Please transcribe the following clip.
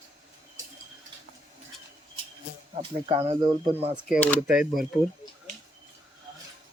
आपल्या कानाजवळ पण मास्के उडत आहेत भरपूर.